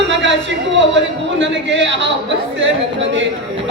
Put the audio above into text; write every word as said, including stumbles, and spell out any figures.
ಮಗ ಸಿಗುವವರೆಗೂ ನನಗೆ ಆ ಬಸ್ಸೇ ನನ್ನ ಮನೆ.